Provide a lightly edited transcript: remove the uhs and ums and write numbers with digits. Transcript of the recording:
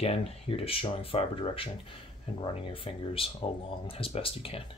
Again, you're just showing fiber direction and running your fingers along as best you can.